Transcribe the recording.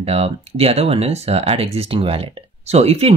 The other one is add existing wallet. So if you're